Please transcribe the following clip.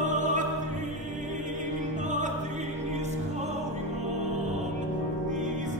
Nothing is going on. Please.